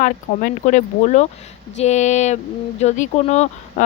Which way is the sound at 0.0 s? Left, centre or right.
Left.